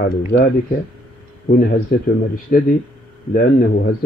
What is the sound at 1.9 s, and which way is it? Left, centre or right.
Speech, left.